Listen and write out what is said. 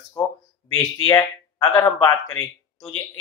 को बेचती है। अगर हम बात करें तो ये।